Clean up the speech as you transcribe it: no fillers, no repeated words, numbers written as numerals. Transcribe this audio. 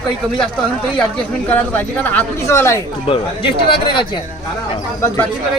काही कमी जास्त असेल तरी ॲडजस्टमेंट करायला पाहिजे, कारण आपली सवाल आहे, ज्येष्ठ नागरिकाची आहे. बस, बाकी काही.